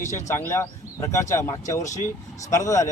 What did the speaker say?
अतिशय चांगल्या प्रकारच्या मागच्या वर्षी स्पर्धा झाल्या.